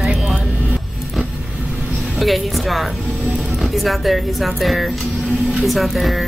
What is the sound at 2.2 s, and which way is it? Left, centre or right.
Music, centre.